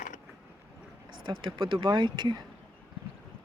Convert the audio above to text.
Ставте вподобайки.